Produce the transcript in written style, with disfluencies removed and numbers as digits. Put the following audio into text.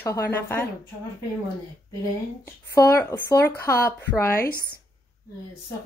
چهار نفر. 4 پیمانه برنج. 4 cup rice. 3.